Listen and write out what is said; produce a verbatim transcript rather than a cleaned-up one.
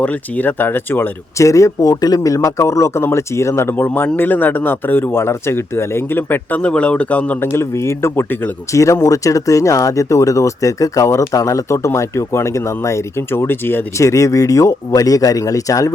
കവറിൽ ചീര തഴച്ചു വളരും. ചെറിയ പോട്ടിലും മിൽമ കവറിലും ഒക്കെ നമ്മൾ ചീര നടുമ്പോൾ മണ്ണിൽ നടുന്ന അത്ര ഒരു വളർച്ച കിട്ടുകയില്ല. എങ്കിലും പെട്ടെന്ന് വിളവെടുക്കാവുന്നുണ്ടെങ്കിൽ വീണ്ടും പൊട്ടിക്കിളുക്കും. ചീര മുറിച്ചെടുത്ത് കഴിഞ്ഞാൽ ആദ്യത്തെ ഒരു ദിവസത്തേക്ക് കവർ തണലത്തോട്ട് മാറ്റി വെക്കുവാണെങ്കിൽ നന്നായിരിക്കും, ചോട് ചെയ്യാതിരിക്കും. ചെറിയ വീഡിയോ, വലിയ കാര്യങ്ങൾ. ഈ ചാനൽ.